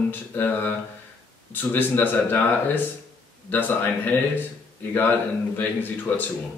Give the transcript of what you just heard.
Und zu wissen, dass er da ist, dass er einen hält, egal in welchen Situationen.